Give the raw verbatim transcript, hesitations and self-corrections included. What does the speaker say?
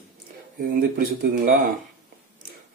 இது வந்து இப்படி சுற்றுதுங்களா?